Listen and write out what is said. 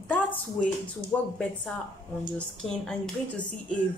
That way it will work better on your skin and you're going to see a